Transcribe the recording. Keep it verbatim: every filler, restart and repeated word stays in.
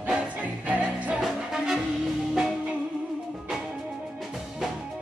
Makes me better. You.